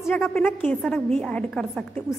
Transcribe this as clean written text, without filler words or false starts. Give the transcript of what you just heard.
जगह पे ना केसर भी ऐड कर सकते।